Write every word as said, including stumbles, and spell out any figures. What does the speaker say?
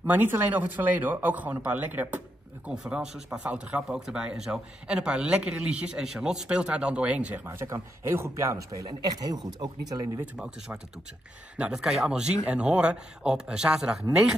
Maar niet alleen over het verleden hoor, ook gewoon een paar lekkere conferences, een paar foute grappen ook erbij en zo. En een paar lekkere liedjes en Charlotte speelt daar dan doorheen, zeg maar. Zij kan heel goed piano spelen en echt heel goed. Ook niet alleen de witte, maar ook de zwarte toetsen. Nou, dat kan je allemaal zien en horen op zaterdag negen.